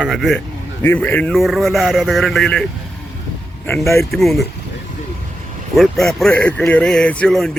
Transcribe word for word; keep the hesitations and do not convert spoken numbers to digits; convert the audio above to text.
അത് ഇനി എണ്ണൂറ് രൂപ വല്ല ആരാധകരുണ്ടെങ്കിൽ. രണ്ടായിരത്തി മൂന്ന്, full paper clear, A C ഉള്ള വണ്ടി.